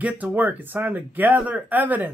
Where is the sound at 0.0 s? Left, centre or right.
Right.